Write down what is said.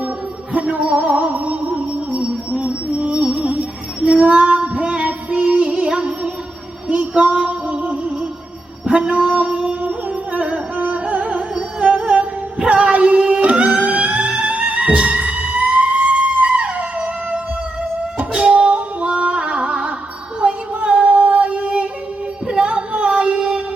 ขนม นางแพทย์เสียง ที่กอง พนม ไพร ร้องว่า ไว้ไว้ พระไว้